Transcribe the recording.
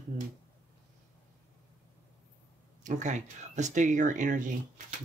Okay, let's do your energy.